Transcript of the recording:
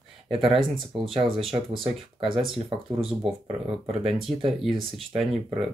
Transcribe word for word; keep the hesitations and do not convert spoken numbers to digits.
Эта разница получалась за счет высоких показателей фактуры зубов, пародонтита и сочетаний.